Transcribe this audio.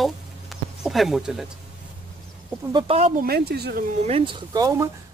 Op hem moeten letten. Op een bepaald moment is er een moment gekomen.